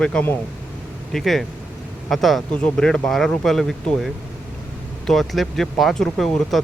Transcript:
कमव, ठीक आहे. आता तू जो ब्रेड 12 रुपयाला विकतो आहे, तो यातले जे 5 रुपये उरतात.